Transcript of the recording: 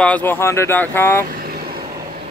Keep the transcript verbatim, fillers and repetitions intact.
Boswell Honda dot com.